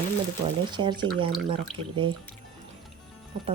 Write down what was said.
അതുപോലെ ഷെയർ ചെയ്യാനും മറക്കരുതേ. അപ്പം.